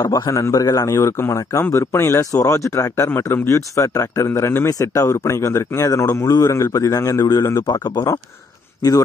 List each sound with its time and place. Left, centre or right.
0.0 s a man's voice: left
0.3 s a man's voice: left